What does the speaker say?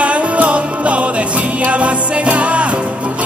温度で幸せが。